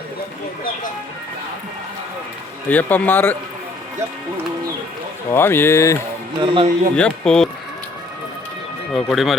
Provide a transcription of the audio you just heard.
അയ്യപ്പന്മാർ സ്വാമിയേ അയ്യപ്പോ. കൊടിമരം.